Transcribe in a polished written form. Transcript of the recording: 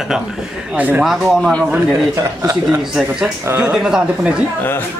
अहिले उहाँको अनुहारमा पनि धेरै खुसी देखिसकेको छ। त्यो देख्न चाहन्थ्यो पुण्यजी।